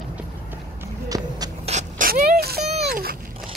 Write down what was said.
1등!